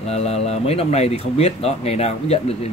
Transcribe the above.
Là mấy năm nay thì không biết đó, ngày nào cũng nhận được.